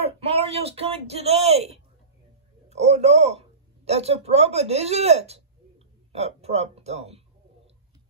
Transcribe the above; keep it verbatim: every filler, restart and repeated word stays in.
Mario's coming today. Oh no, that's a problem, isn't it? A problem.